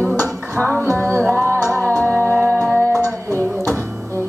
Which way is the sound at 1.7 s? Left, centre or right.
Right.